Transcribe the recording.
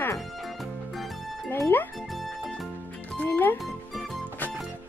Laila? Laila?